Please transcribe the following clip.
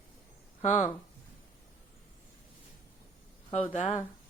ಹಾಂ, ಹೌದಾ?